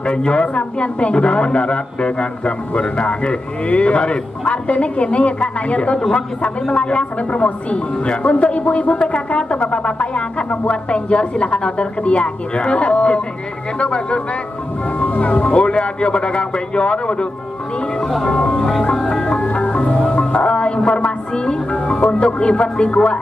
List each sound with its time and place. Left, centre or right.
0.0 s a man's voice: left
15.0 s a man's voice: left
18.6 s music: centre
18.9 s music: left
19.2 s music: left
21.9 s a man's voice: left